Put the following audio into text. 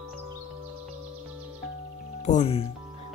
Pon.